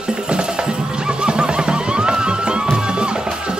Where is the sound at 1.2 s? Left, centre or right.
Right.